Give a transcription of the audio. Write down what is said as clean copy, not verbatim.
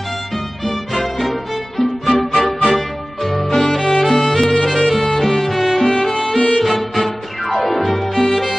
(no speech)